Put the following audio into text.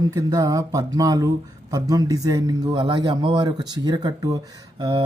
కింద పద్మాలు, పద్మం డిజైనింగ్, అలాగే అమ్మవారి ఒక చీరకట్టు.